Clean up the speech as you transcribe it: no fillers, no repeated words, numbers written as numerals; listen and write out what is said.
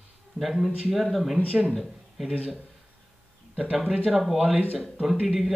That means here the mentioned it is the temperature of wall is 20 degree.